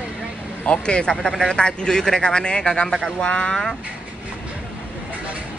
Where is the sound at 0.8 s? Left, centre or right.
Left.